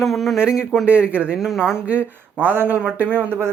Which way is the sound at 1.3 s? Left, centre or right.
Centre.